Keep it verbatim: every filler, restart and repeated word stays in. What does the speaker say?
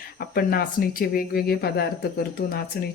आपण नाचणीचे वेगवेगळे पदार्थ करतो. नाचणी.